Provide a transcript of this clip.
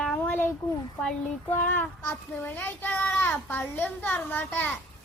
അസ്സലാമലൈക്കും. പള്ളിക്കോളാ. 10 മണി ആയിട്ടുള്ളാ, പള്ളി ഒന്ന് തുറന്നോട്ടെ.